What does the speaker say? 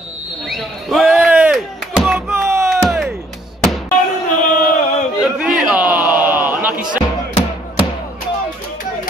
Wey! Come on, boys! Oh, unlucky.